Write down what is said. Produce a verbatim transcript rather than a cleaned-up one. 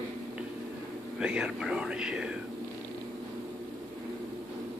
We gotta put on a show.